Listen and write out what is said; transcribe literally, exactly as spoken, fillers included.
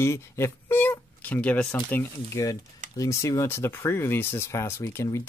If Mew can give us something good. As you can see, we went to the pre-release this past weekend. We